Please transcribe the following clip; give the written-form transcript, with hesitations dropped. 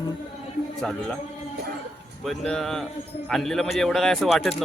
चालूला. पण आणलेलं म्हणजे एवढं काय असं वाटत नव्हतं.